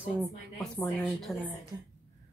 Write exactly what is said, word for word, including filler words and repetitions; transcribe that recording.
Sing What's My Name today, okay?